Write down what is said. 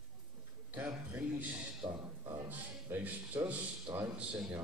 Caprice dann als nächstes, 13 Jahre.